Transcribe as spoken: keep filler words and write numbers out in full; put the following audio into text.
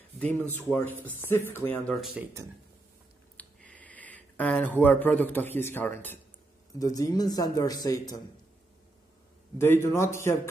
Demons who are specifically under Satan and who are product of his current. The demons under Satan, they do not have